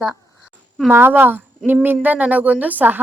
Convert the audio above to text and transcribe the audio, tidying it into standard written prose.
ಮಾವ, ನಿಮ್ಮಿಂದ ನನಗೊಂದು ಸಹಾಯ.